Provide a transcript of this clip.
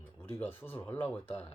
우리가 수술하려고 했다.